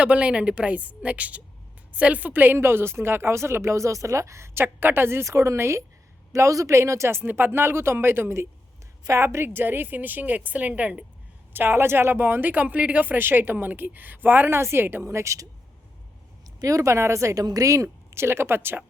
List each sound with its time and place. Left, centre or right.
0.0 s speech: centre
11.5 s speech: right
15.1 s speech: right
16.6 s speech: right
17.4 s speech: right
17.8 s speech: right